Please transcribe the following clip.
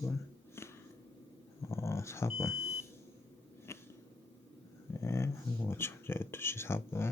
4분. 네, 한국어 12시 4분.